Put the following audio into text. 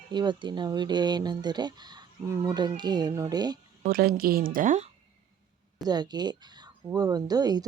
ಇವತ್ತಿನ ವಿಡಿಯೋ ಏನೆಂದರೆ ಮುರಂಗಿ ನೋಡಿ, ಮುರಂಗಿಯಿಂದ ಇದಾಗಿ ಹೂವು ಒಂದು ಇದು.